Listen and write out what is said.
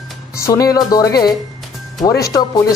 सुनील दोरगे, वरिष्ठ पोलीस.